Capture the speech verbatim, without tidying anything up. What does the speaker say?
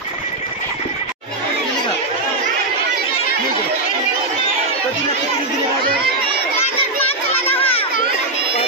कधी?